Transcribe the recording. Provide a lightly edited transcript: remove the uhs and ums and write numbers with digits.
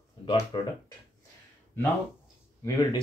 dot product. Now we will